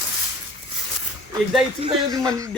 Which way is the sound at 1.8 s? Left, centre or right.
Centre.